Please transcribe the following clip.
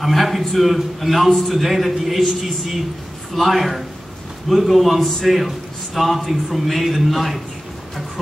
I'm happy to announce today that the HTC Flyer will go on sale starting from May the 9th.